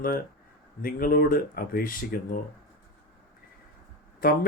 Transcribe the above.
നിങ്ങളോട് അപേക്ഷിക്കുന്നു. തമ്മിൽ.